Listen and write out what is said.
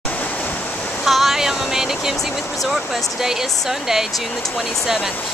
Hi, I'm Amanda Kimsey with ResortQuest. Today is Sunday, June the 27th.